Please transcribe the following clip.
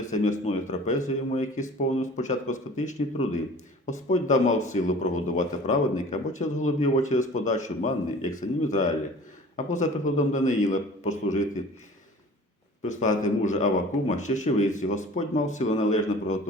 М'ясною трапезою йому, який сповнив спочатку аскетичні труди. Господь дав мав силу прогодувати праведника або через голубів, або через подачу манни, як синів Ізраїля, або за прикладом Даниїла послужити, прислати мужа Авакума ще щевиці. Господь мав силу належно приготувати.